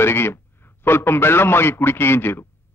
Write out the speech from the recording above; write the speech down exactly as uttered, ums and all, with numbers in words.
വരികയും സ്വല്പം വെള്ളം വാങ്ങി കുടിക്കുകയും ചെയ്തു.